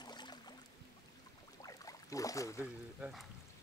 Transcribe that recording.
Tu je, drži, drži, e.